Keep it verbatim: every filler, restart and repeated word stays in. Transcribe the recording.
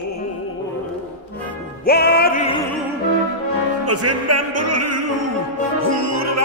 Wadu, a zim bam boodaloo.